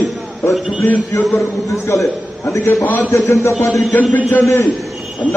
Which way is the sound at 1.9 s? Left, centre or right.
Left.